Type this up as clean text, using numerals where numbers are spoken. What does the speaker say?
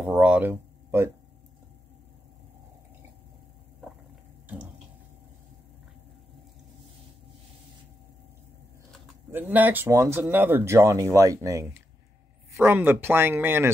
Alvarado, but the next one's another Johnny Lightning from the Plangman.